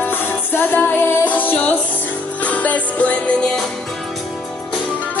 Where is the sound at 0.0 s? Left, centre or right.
Left.